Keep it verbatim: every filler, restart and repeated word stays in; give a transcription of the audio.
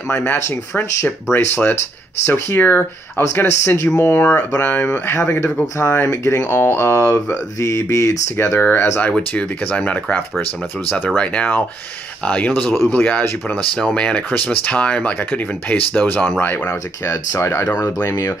My matching friendship bracelet. So here, I was gonna send you more, but I'm having a difficult time getting all of the beads together, as I would too, because I'm not a craft person. I'm gonna throw this out there right now. Uh, you know those little oogly eyes you put on the snowman at Christmas time? Like, I couldn't even paste those on right when I was a kid, so I, I don't really blame you.